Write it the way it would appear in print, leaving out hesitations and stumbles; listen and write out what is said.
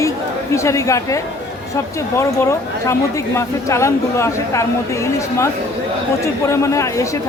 Fishery ঘাটে সবচেয়ে বড় বড় সামুদ্রিক মাছের চালানগুলো আসে, তার মধ্যে ইলিশ মাছ প্রচুর পরিমাণে এসে।